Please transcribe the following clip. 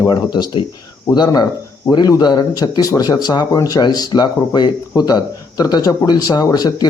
वाढ होत असते. उदाहरणार्थ, वरील उदाहरण 36 वर्षात 6.40 लाख रुपये होतात, तर त्याच्या पुढील 6 वर्षात.